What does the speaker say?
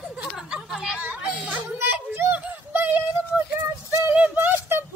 भैया ने मुझे पहली बार।